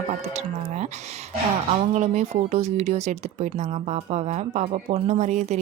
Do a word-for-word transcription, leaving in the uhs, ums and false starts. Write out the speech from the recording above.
பார்த்துட்டு இருந்தாங்க. அவங்களுமே ஃபோட்டோஸ், வீடியோஸ் எடுத்துகிட்டு போயிருந்தாங்க பாப்பாவை. பாப்பா பொண்ணு மாதிரியே தெரியும்.